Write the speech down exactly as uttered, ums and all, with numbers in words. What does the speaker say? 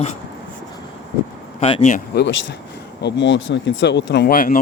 А, ні, вибачте, обмовився, на кінцеву трамваю.